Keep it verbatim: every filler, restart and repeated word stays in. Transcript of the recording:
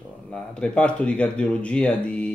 Il reparto di cardiologia di